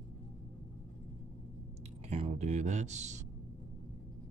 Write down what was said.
Okay, we'll do this.